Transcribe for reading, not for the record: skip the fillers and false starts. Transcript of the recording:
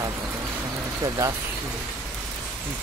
Esse é um pedaço.